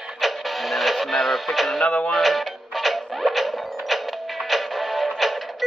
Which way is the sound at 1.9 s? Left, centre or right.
Left.